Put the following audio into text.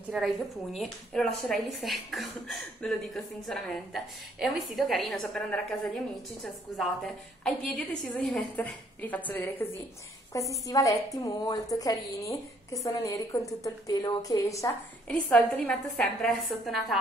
Tirerei due pugni e lo lascerei lì secco, ve lo dico sinceramente. È un vestito carino, cioè per andare a casa di amici, cioè scusate. Ai piedi ho deciso di mettere, vi faccio vedere così, questi stivaletti molto carini, che sono neri con tutto il pelo che esce, e di solito li metto sempre sotto una